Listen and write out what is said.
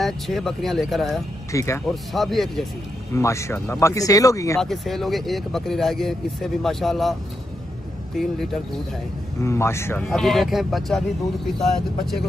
मैं 6 बकरियां लेकर आया। ठीक है। और सभी एक जैसी। माशाल्लाह। बाकी सेल हो गई हैं? बाकी सेल हो गई, एक बकरी रह गई, इससे भी माशाल्लाह 3 लीटर दूध है। माशाल्लाह। अभी देखें बच्चा भी दूध पीता है तो बच्चे को।